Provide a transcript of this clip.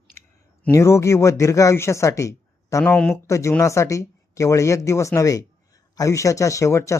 निरोगी व दीर्घ आयुष्यासाठी, तणावमुक्त जीवनासाठी केवळ एक दिवस नव्हे, आयुष्याच्या शेवटच्या.